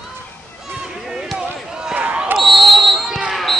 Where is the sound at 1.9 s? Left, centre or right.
Right.